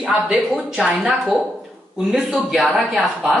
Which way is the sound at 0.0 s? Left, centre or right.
Centre.